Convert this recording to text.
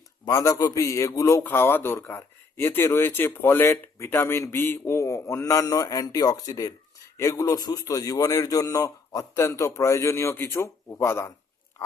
বাঁধাকপি এগুলোও খাওয়া দরকার। এতে রয়েছে folate, vitamin B ও অন্যান্য অ্যান্টিঅক্সিডেন্ট। এগুলো সুস্থ জীবনের জন্য অত্যন্ত প্রয়োজনীয় কিছু উপাদান।